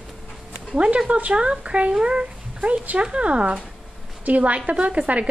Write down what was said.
Wonderful job, Kramer. Great job. Do you like the book? Is that a